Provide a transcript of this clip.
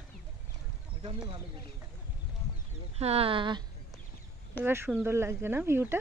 হ্যাঁ, এবার সুন্দর লাগছে না ভিউটা?